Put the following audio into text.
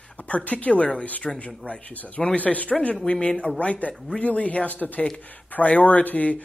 A particularly stringent right, she says. When we say stringent, we mean a right that really has to take priority